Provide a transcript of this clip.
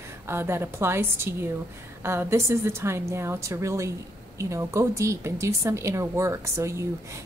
that applies to you. This is the time now to really, you know, go deep and do some inner work so you